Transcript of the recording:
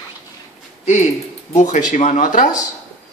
Y buje Shimano atrás.